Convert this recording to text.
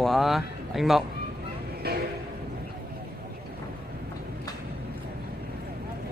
Của anh Mộng.